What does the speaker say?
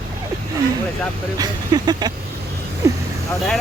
ભૂંગળી સાફ કરવી પડે. હવે.